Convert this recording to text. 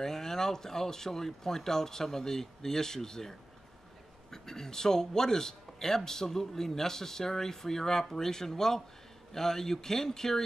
And I'll show you, point out some of the issues there. So what is absolutely necessary for your operation? Well, you can carry